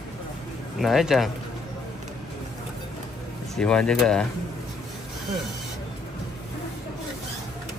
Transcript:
哪一张？喜欢这个啊？嗯。